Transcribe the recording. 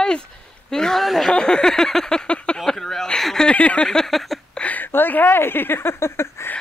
Guys, you wanna know? Walking around. Like, hey.